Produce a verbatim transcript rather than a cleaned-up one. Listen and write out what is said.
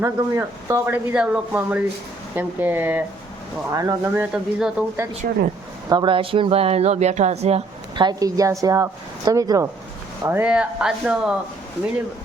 ન ગમ્યો તો આપણે બીજા બ્લોગમાં મળવી, કેમ કે આનો ગમ્યો તો બીજો તો ઉતારીશું ને. તો આપણે અશ્વિનભાઈ અહીં જો બેઠા છે, થાકી ગયા છે. હા, તો મિત્રો, હવે આજનો મિની.